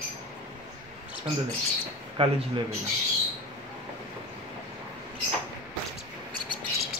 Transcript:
Sandali. College level lang.